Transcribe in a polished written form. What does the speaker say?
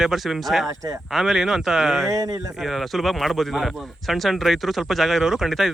Labours ಹಿಂಸೆ. ಅಷ್ಟೇ. ಆಮೇಲೆ ಏನು ಅಂತ ಏನಿಲ್ಲ ಸರ್. ಇರಲ್ಲ, ಸುಲಭವಾಗಿ ಮಾಡ್ಬೋದು ಇದನ್ನ. ಮಾಡ್ಬೋದು. ಸಣ್ಣ ಸಣ್ಣ ರೈತರು, ಸ್ವಲ್ಪ ಜಾಗ ಇರೋರು ಖಂಡಿತ.